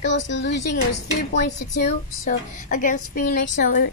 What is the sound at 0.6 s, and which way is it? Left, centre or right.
Speech, left.